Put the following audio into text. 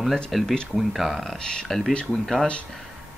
عملة البيتكوين كاش. البيتكوين كاش.